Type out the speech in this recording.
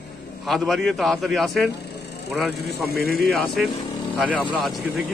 হাত বাড়িয়ে তাড়াতাড়ি আসেন। ওনারা যদি সব মেনে নিয়ে আসেন তাহলে আমরা আজকে থেকে।